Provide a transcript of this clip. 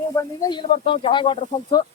ಬಂದಿದೆ, ಇಲ್ಲಿ ಬರ್ತಾವ ಕೆಳಗೆ ವಾಟರ್ ಫಾಲ್ಸ್.